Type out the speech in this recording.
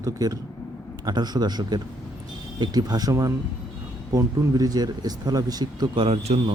1800 দশকের একটি ভাসমান পন্টুন ব্রিজের স্থলাভিষিক্ত করার জন্য।